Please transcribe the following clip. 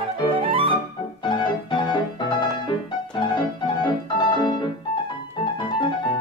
(no speech)